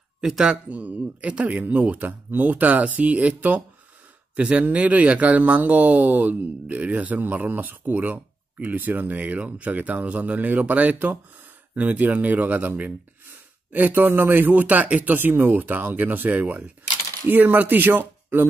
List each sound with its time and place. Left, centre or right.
0.2 s speech: centre
0.7 s speech: right